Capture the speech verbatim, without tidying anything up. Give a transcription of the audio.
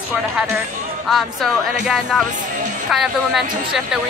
Scored a header. Um, so, and again, that was kind of the momentum shift that we